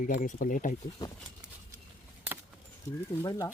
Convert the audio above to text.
ಈಗಾಗಲೇ ಸ್ವಲ್ಪ ಲೇಟ್ ಆಯಿತು. ಇಲ್ಲಿ ತುಂಬ ಇಲ್ಲ.